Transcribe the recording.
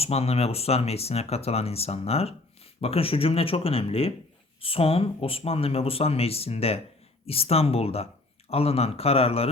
Osmanlı Mebuslar Meclisi'ne katılan insanlar. Bakın şu cümle çok önemli. Son Osmanlı Mebusan Meclisi'nde İstanbul'da alınan kararların